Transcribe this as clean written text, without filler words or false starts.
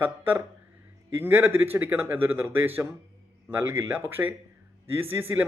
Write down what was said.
Qatar ഇങ്ങനെ തിരിച്ചടിക്കണം എന്നൊരു നിർദ്ദേശം നൽകില്ല. പക്ഷേ GCCയിലെ